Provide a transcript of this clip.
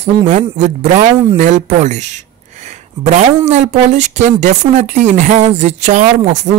Woman with brown nail polish. Brown nail polish can definitely enhance the charm of